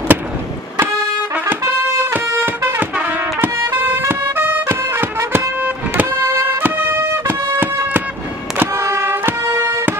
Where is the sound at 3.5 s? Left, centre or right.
Right.